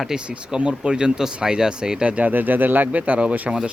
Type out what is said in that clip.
36 কোমর পর্যন্ত সাইজ আছে। এটা যাদের যাদের লাগবে তারা অবশ্যই আমাদের।